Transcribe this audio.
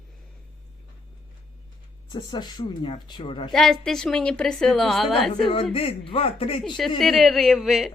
Це Сашуня вчора. Та ти ж мені присилала. Один, два, три, чотири. Чотири риби.